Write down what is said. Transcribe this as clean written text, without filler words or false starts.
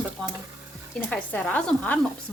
Беконом. І нехай все разом гарно обсмажиться.